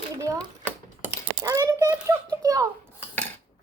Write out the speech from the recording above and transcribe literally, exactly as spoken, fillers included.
Gidiyor. Ya benimki hep çok gidiyor.